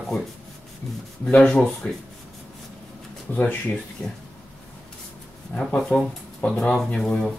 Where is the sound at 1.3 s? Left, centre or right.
Centre.